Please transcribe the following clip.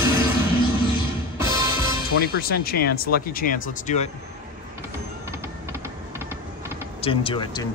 20% chance, lucky chance, let's do it. Didn't do it, didn't